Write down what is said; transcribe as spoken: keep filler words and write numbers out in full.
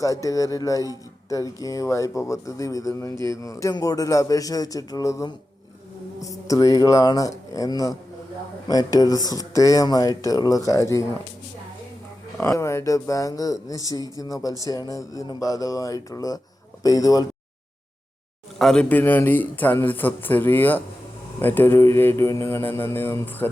കാറ്റഗറിയിലായിട്ടായിരിക്കും ഈ വായ്പാ പദ്ധതി വിതരണം ചെയ്യുന്നത്. ഏറ്റവും കൂടുതൽ അപേക്ഷ വെച്ചിട്ടുള്ളതും സ്ത്രീകളാണ് എന്ന് മറ്റൊരു ശ്രദ്ധേയമായിട്ടുള്ള കാര്യങ്ങൾ. ആദ്യമായിട്ട് ബാങ്ക് നിശ്ചയിക്കുന്ന പലിശയാണ് ഇതിന് ബാധകമായിട്ടുള്ളത്. അപ്പോൾ ഇതുപോലെ അറിയിപ്പിന് വേണ്ടി ചാനൽ സബ്സ്ക്രൈബ് ചെയ്യുക. മറ്റൊരു വീഡിയോ ആയിട്ട് വീണ്ടും കാണാം. നന്ദി, നമസ്കാരം.